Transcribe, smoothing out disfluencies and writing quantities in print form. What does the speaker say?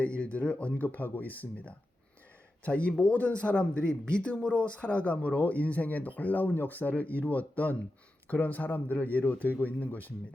일들을 언급하고 있습니다. 자, 이 모든 사람들이 믿음으로 살아감으로 인생의 놀라운 역사를 이루었던 그런 사람들을 예로 들고 있는 것입니다.